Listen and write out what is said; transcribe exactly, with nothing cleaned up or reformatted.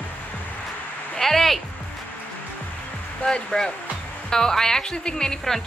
Manny! Fudge, bro. So I actually think Manny put on